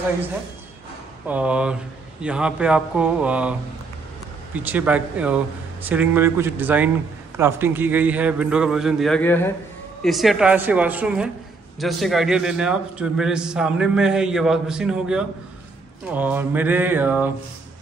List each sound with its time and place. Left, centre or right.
1.2 s a man's voice: centre
4.6 s a man's voice: centre